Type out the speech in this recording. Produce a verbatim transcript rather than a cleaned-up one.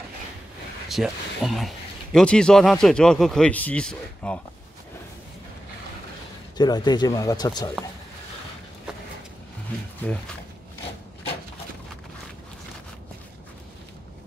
这我们油漆刷它最主要可可以吸水哦。这内底这嘛较擦擦的，嗯，对。